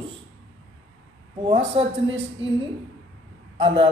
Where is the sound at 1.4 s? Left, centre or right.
Right.